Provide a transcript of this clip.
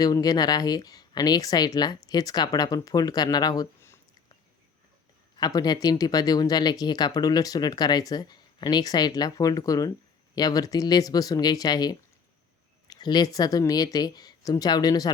देऊन घेणार आहे आणि एक साईडला हेच कापड आपण फोल्ड करणार आहोत. आपण ह्या तीन टिपा देऊन झाल्या की हे कापड उलटसुलट करायचं आणि एक साईडला फोल्ड करून यावरती लेस बसून घ्यायची आहे. लेसचा तुम्ही येथे तुमच्या आवडीनुसार.